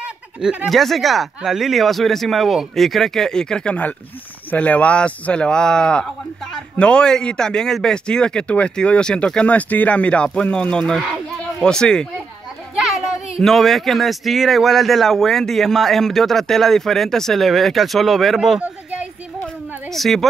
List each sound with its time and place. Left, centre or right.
0.0 s a sound: centre
0.7 s a man's voice: centre
12.7 s children playing: centre
13.4 s speech: centre
19.9 s speech: centre